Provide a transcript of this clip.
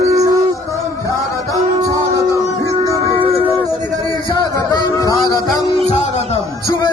স্বাগতম, স্বাগতম। বিদ্যুৎ অধিকারী স্বাগতম, স্বাগতম, স্বাগতম।